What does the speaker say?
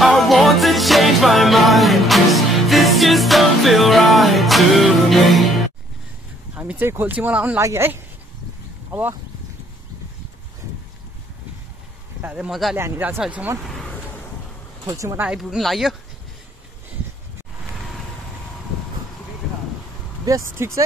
I want to change my mind, 'cause this just don't feel right to me. हामी चाहिँ खोल्सीमा आउनु लाग्यो है। अब केटाहरूले मजाले हानिरहेको छ अहिलेसम्म। खोल्सीमा आइपुग्नु लाग्यो। बेस ठिक छ।